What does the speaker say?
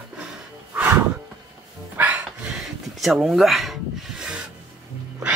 Tem que se alongar.